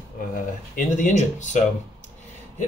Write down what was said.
into the engine. So